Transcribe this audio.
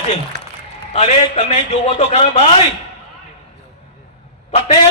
છે. અરે તમે જોવો તો ખરા ભાઈ, પટેલ.